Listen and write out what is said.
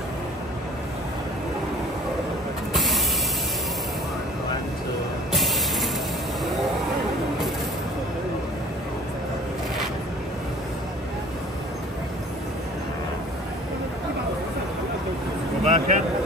Go back in.